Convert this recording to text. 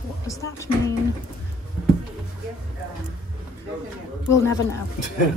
What does that mean? We'll never know.